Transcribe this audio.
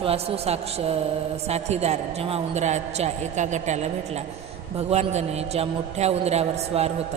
विश्वासू साथीदार जेव्हा उंदरांच्या एका गटाला भेटला. भगवान गणेश ज्या मोठ्या उंदरावर स्वार होता.